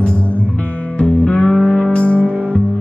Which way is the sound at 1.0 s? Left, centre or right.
Left.